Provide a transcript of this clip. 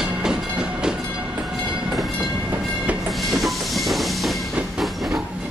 (no speech)